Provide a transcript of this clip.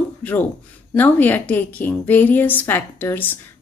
Rho. Now we are taking various factors.